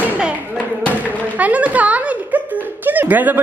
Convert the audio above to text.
അതിനൊന്ന് കാണും, എനിക്ക് തെറിക്കുന്നു.